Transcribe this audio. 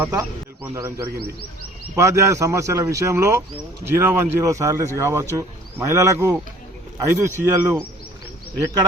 పొందడం జరిగింది. ఉపాధ్యాయ సమస్యల విషయంలో 010 శాలరీస్ కావచ్చు, మహిళలకు 5 CL ఎక్కడ.